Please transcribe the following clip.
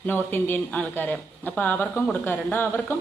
North Indian ആൾക്കാർ. അപ്പോൾ അവർക്കും കൊടുക്കാറുണ്ട്. അവർക്കും.